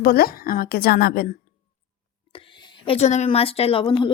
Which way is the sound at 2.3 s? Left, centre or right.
Left.